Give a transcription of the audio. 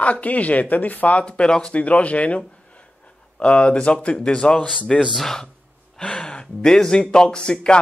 Aqui, gente, é de fato peróxido de hidrogênio desintoxicador.